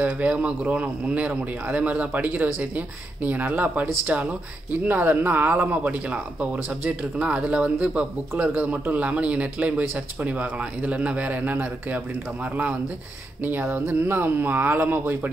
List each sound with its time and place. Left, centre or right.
0.0 s speech: centre
13.4 s speech: right